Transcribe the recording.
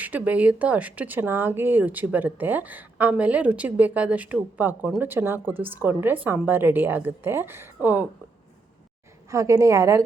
ಎಷ್ಟು ಬೇಯುತ್ತೋ ಅಷ್ಟು ಚೆನ್ನಾಗಿ ರುಚಿ ಬರುತ್ತೆ. ಆಮೇಲೆ ರುಚಿಗೆ ಬೇಕಾದಷ್ಟು ಉಪ್ಪು ಹಾಕ್ಕೊಂಡು ಚೆನ್ನಾಗಿ ಕುದಿಸ್ಕೊಂಡ್ರೆ ಸಾಂಬಾರು ರೆಡಿ ಆಗುತ್ತೆ. ಹಾಗೆಯೇ ಯಾರ್ಯಾರು.